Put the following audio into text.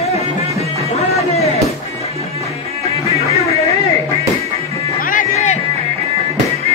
Balaji.